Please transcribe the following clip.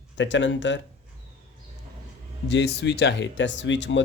त्याच्यानंतर जे स्विच आहे त्या स्विचमधून.